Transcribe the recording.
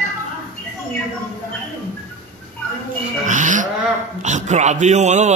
Ah, grabe yung ano.